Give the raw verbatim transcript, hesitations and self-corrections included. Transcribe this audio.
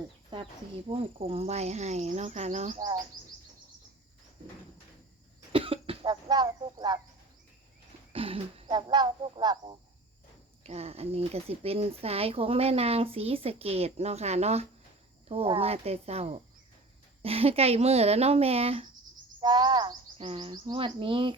ทรัพย์สีวงกลมไว้ให้เนาะค่ะเนาะ จ้า จับล่างทุกหลัก จับล่างทุกหลัก ค่ะอันนี้ก็สิเป็นสายของแม่นางศรีสะเกษเนาะค่ะเนาะ โทรมาแต่เช้า ใกล้มือแล้วเนาะแม่ จ้า ค่ะงวดนี้